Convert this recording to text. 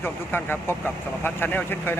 ชมทุกท่านครับพบกับสรพัฒน์ Channel เช่นเคย